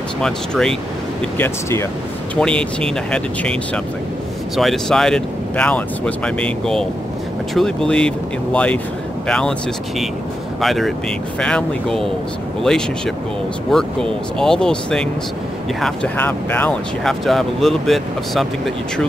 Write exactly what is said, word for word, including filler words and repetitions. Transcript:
Months straight, it gets to you. twenty eighteen, I had to change something. So I decided balance was my main goal. I truly believe in life, balance is key. Either it being family goals, relationship goals, work goals, all those things, you have to have balance. You have to have a little bit of something that you truly